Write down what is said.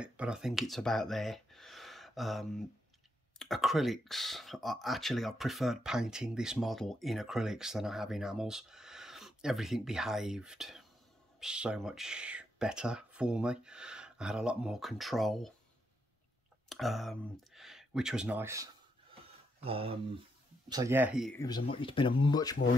But I think it's about there. Acrylics, actually I preferred painting this model in acrylics than I have enamels. Everything behaved so much better for me. I had a lot more control, which was nice. So yeah, it's been a much more